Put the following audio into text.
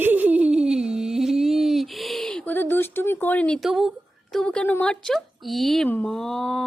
ও তো দুষ্টুমি করেনি, তবু তবু কেন মারছো? ই মা।